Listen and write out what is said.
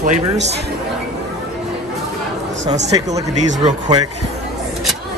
Flavors. So let's take a look at these real quick.